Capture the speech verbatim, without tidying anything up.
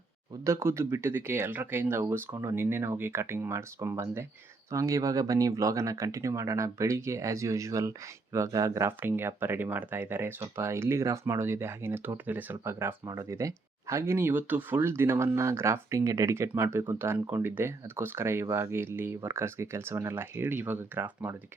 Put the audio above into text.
ಉದ್ದ ಕೂದಲು ಬಿಟ್ಟಿದ್ದಕ್ಕೆ ಎಲ್ಲರ ಕೈಯಿಂದ ಉಗಿಸ್ಕೊಂಡು ನಿನ್ನೆನೇ ಹೋಗಿ ಕಟಿಂಗ್ ಮಾಡಿಸ್ಕೊಂಡು ಬಂದೆ. ಸೊ ಹಂಗೆ ಇವಾಗ ಬನ್ನಿ ವ್ಲಾಗನ್ನು ಕಂಟಿನ್ಯೂ ಮಾಡೋಣ. ಬೆಳಿಗ್ಗೆ ಆ್ಯಸ್ ಯೂಶ್ವಲ್ ಇವಾಗ grafting app ready ಮಾಡ್ತಾ ಇದ್ದಾರೆ. ಸ್ವಲ್ಪ ಇಲ್ಲಿ ಗ್ರಾಫ್ಟ್ ಮಾಡೋದಿದೆ, ಹಾಗೆಯೇ ತೋಟದಲ್ಲಿ ಸ್ವಲ್ಪ ಗ್ರಾಫ್ಟ್ ಮಾಡೋದಿದೆ. ಹಾಗೆಯೇ ಇವತ್ತು ಫುಲ್ ದಿನವನ್ನು ಗ್ರಾಫ್ಟಿಂಗ್ಗೆ ಡೆಡಿಕೇಟ್ ಮಾಡಬೇಕು ಅಂತ ಅಂದ್ಕೊಂಡಿದ್ದೆ. ಅದಕ್ಕೋಸ್ಕರ ಇವಾಗ ಇಲ್ಲಿ ವರ್ಕರ್ಸ್ಗೆ ಕೆಲಸವನ್ನೆಲ್ಲ ಹೇಳಿ ಇವಾಗ ಗ್ರಾಫ್ಟ್ ಮಾಡೋದಕ್ಕೆ.